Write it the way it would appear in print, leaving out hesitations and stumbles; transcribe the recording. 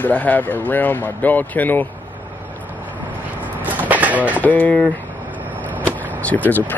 That I have around my dog kennel right there. See if there's a